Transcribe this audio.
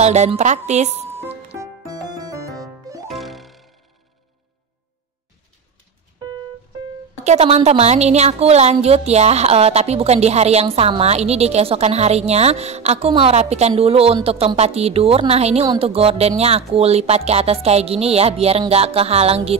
Dan praktis. Oke teman-teman, ini aku lanjut ya, tapi bukan di hari yang sama. Ini di keesokan harinya. Aku mau rapikan dulu untuk tempat tidur. Nah ini untuk gordennya aku lipat ke atas kayak gini ya, biar nggak kehalang gitu.